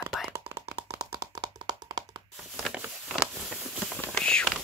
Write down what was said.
Bye.